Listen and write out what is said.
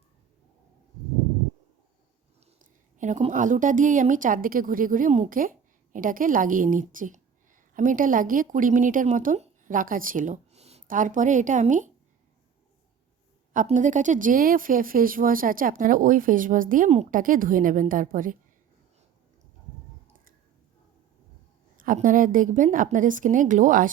এরকম আলুটা দিয়েই আমি চারদিকে ঘুরিয়ে ঘুরিয়ে মুখে এটাকে লাগিয়ে নিচ্ছি। আমি এটা লাগিয়ে 20 মিনিটের মতন রাখা ছিল। তারপরে এটা আমি আপনাদের কাছে যে ফেস ওয়াশ আছে আপনারা ওই ফেস ওয়াশ দিয়ে মুখটাকে ধুয়ে নেবেন। তারপরে আপনারা দেখবেন আপনাদের স্কিনে গ্লো।